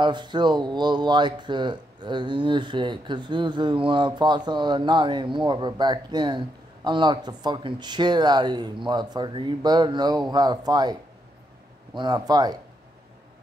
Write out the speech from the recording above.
I still like to initiate, because usually when I fought something, not anymore, but back then, I knocked the fucking shit out of you, motherfucker. You better know how to fight when I fight.